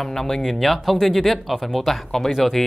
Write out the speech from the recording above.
150.000 nhá. Thông tin chi tiết ở phần mô tả. Còn bây giờ thì